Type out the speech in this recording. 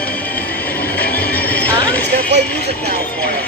Huh? He's gonna play music now for you.